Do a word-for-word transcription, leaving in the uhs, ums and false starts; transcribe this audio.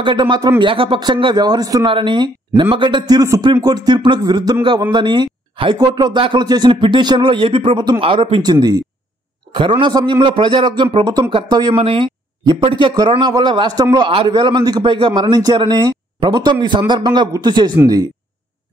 నిమ్మగడ్డ మాత్రం ఏకపక్షంగా వ్యవహరిస్తున్నారని, నిమ్మగడ్డ తీరు సుప్రీంకోర్టు తీర్పునకు విరుద్ధంగా ఉందని హైకోర్టులో దాఖలు చేసిన పిటిషన్లో ఏపీ ప్రభుత్వం ఆరోపించింది. కరోనా సమయంలో ప్రజారోగ్యం ప్రభుత్వం కర్తవ్యమని, ఇప్పటికే కరోనా వల్ల రాష్ట్రంలో ఆరు వేల మందికి పైగా మరణించారని ప్రభుత్వం ఈ సందర్భంగా గుర్తు చేసింది.